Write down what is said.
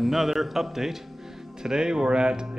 Another update. Today we're at